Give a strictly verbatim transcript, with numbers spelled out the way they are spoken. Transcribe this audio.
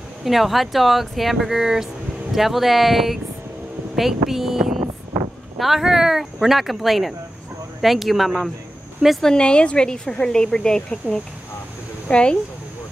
You know, hot dogs, hamburgers, deviled eggs, baked beans. Not her. We're not complaining. Thank you, Mama. Miss Linnea is ready for her Labor Day picnic, right?